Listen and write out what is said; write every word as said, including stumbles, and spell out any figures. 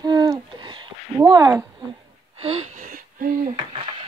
One.